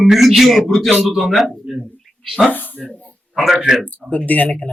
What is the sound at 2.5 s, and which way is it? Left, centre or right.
Speech, left.